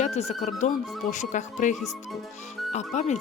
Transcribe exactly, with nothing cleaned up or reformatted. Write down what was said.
За кордон в пошуках прихистку, а пам'ять.